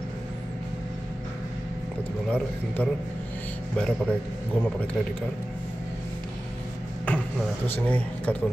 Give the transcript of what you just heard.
$1, enter. Bayar pakai, gue mau pakai credit card. Nah, terus ini kartu.